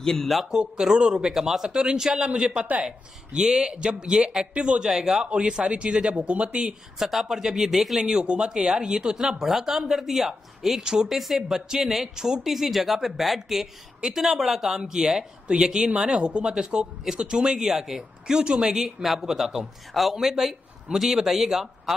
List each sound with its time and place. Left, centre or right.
0.0 s a man's voice: centre
0.6 s speech: centre
1.3 s speech: centre; by 4.8 s right
4.8 s speech: centre; by 6.6 s right
7.0 s speech: centre
8.0 s speech: right
16.5 s speech: centre